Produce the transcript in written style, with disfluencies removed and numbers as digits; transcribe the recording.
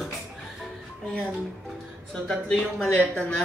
Ayan. So, tatlo yung maleta na.